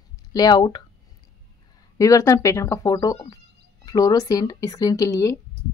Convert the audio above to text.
Layout विवर्तन pattern का photo fluorescent screen के लिए।